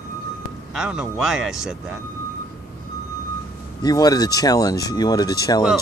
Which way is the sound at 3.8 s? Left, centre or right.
Centre.